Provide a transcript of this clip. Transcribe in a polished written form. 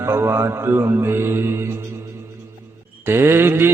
bhavatu me. Diṭṭhi